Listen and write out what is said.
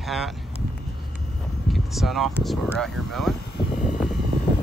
Hat. Keep the sun off us while we're out here mowing.